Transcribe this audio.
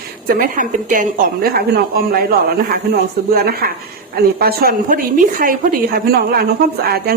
จะไม่ทำเป็นแกงอ่อมด้วยค่ะพี่น้องอ่อมไหลหล่อแล้วนะคะพี่น้องซื้อเบื่อนะคะ อันนี้ปลาช่อนพอดีมีไข่พอดีค่ะพี่น้องล้างทำความสะอาดอย่าง